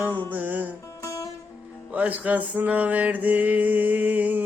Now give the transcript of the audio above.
Aldı, başkasına verdi.